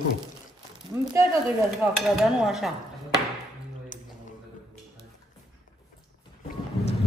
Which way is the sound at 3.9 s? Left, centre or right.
Left.